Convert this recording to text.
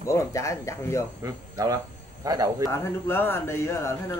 Bố làm trái anh chặt không vô. Ừ, đâu đâu. Thái đậu thì anh thấy nước lớn anh đi là anh thấy nó.